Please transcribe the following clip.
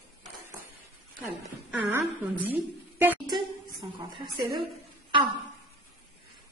Alors, 1, on dit P, son contraire, c'est le A.